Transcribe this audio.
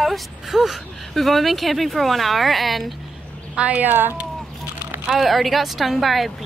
Whew. We've only been camping for 1 hour and I already got stung by a bee.